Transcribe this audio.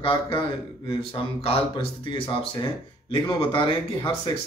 का समकाल परिस्थिति के हिसाब से है, लेकिन वो बता रहे हैं कि हर सेक्शन।